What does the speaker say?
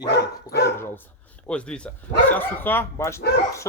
Ігорок, покажи, пожалуйста. Ось, дивіться, вся суха, бачите, все.